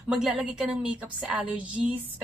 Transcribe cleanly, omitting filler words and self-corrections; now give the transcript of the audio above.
Maglalagay ka ng makeup sa allergies.